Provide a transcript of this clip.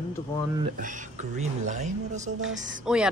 Green Lime oder sowas? Oh ja,